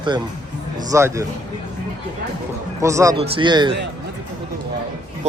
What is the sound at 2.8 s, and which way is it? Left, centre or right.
Speech, centre.